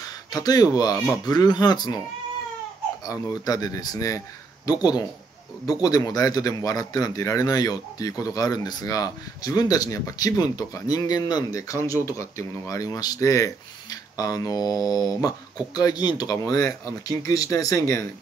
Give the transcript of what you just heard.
例えば、ブルーハーツのあの歌でですね、どこでも誰とでも笑ってなんていられないよっていうことがあるんですが、自分たちにやっぱ気分とか人間なんで感情とかっていうものがありまして、国会議員とかもね、緊急事態宣言。